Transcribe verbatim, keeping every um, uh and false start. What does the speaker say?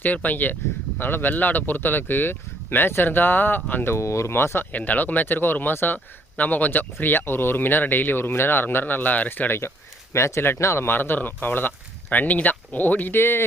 இருப்பாங்க. அதனால் வெள்ளாடை பொறுத்தளவுக்கு மேட்ச் இருந்தால் அந்த ஒரு மாதம் எந்த அளவுக்கு மேட்ச் இருக்கோ ஒரு மாதம் நம்ம கொஞ்சம் ஃப்ரீயாக ஒரு ஒரு மணி நேரம் டெய்லி ஒரு மணி நேரம் அரை மணி நேரம் நல்லா ரெஸ்ட் கிடைக்கும். மேட்ச் இல்லாட்டினா அதை மறந்துடணும், அவ்வளோதான். ரன்னிங் தான் ஓடிக்கிட்டே.